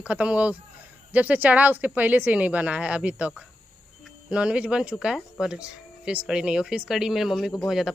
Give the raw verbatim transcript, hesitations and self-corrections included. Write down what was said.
ख़त्म हुआ, जब से चढ़ा उसके पहले से ही नहीं बना है अभी तक। नॉनवेज बन चुका है पर फिश कड़ी नहीं। और फिश कड़ी मेरे मम्मी को बहुत ज़्यादा।